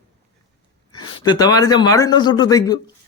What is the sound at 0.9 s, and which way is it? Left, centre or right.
Speech, centre.